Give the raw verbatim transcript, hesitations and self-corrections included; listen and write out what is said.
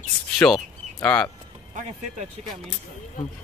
Sure. All right. I can flip that chick at me.